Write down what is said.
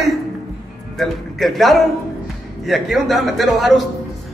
Del claro. Y aquí es donde va a meter los aros.